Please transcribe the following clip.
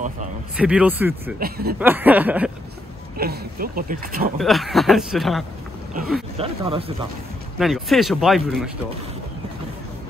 背広スーツ。どこでくと知らん。誰と話してた？何が？聖書バイブルの人。